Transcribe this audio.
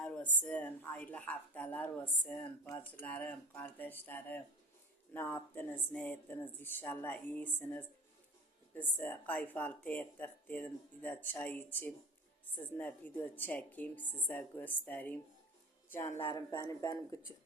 Olsun, hayırlı haftalar olsun bacılarım, kardeşlerim. Ne yaptınız, ne ettiniz? İnşallah iyisiniz. Biz kahvaltı ettik dedim, bir de çay içeyim. Sizinle video çekeyim, size göstereyim. Canlarım benim küçük.